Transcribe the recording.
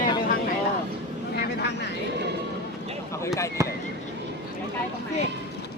ไปทางไหนล่ะแม่ไปทางไหน เอาใกล้ๆนี่แหละ ใกล้ๆตรงไหน